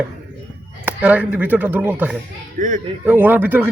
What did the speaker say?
এরা কিন্তু ভিতরটা দুর্বল থাকে এবং ওনার ভিতরে।